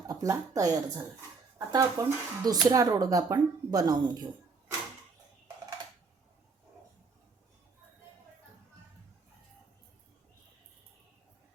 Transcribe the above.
आपला तयार झाला. आता आपण दुसरा रोडगा पण बनवून घेऊ.